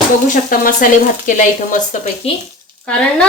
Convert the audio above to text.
बघू शकता, मसाले भात केला इथं मस्तपैकी, कारण ना.